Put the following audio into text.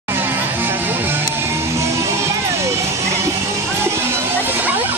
(no speech)